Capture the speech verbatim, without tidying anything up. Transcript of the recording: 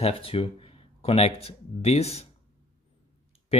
Have to connect this.